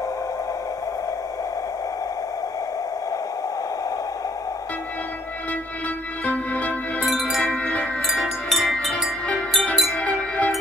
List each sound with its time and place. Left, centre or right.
6.2 s music: centre
7.1 s chime: centre
7.4 s music: centre
8.2 s music: centre
10.0 s music: centre